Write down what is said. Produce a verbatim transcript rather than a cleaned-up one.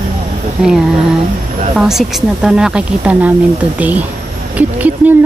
Ayan. Pang six na to na nakikita namin today. Cute-cute nila.